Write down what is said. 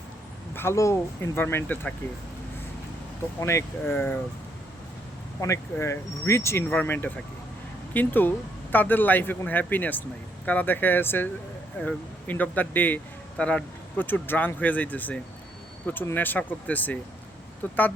ভালো এনভায়রনমেন্টে থাকে, তো অনেক অনেক রিচ এনভায়রনমেন্টে থাকে, কিন্তু তাদের লাইফে কোনো হ্যাপিনেস নাই। তারা দেখা যাচ্ছে end of the day তারা প্রচুর ড্রাঙ্ক হয়ে যাইতেছে, প্রচুর নেশা করতেছে। তো তাদের।